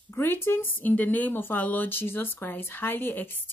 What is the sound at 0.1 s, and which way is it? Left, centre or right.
Speech, left.